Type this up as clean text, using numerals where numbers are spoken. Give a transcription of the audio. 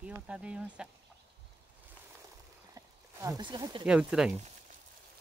を食べよんさ。あ、私が入ってる。いや、映らんよ。